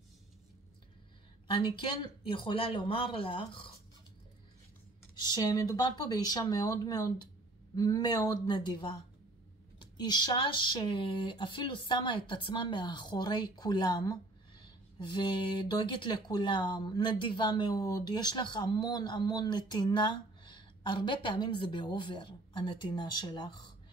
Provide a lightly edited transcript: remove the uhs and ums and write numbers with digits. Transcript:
אני כן יכולה לומר לך שמדובר פה באישה מאוד מאוד מאוד נדיבה. אישה שאפילו שמה את עצמה מאחורי כולם ודואגת לכולם, נדיבה מאוד, יש לך המון המון נתינה, הרבה פעמים זה ב over הנתינה שלך.